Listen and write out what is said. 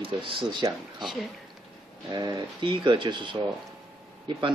个事项哈。是。第一个就是说，一般。